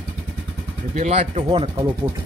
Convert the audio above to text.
Niin vielä laittu huonekaluputki.